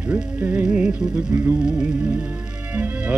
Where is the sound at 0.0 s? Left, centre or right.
Right.